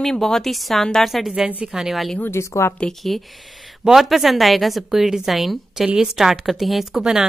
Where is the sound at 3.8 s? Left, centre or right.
Centre.